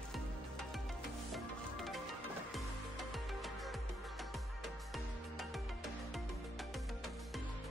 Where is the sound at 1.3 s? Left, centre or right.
Centre.